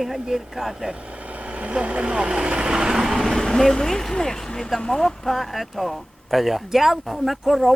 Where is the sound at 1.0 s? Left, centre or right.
Right; by 3.4 s centre.